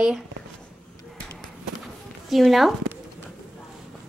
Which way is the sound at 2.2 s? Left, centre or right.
Centre.